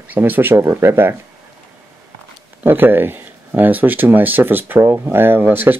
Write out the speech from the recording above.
So let me switch over, right back. Okay, I switched to my Surface Pro. I have a Sketch.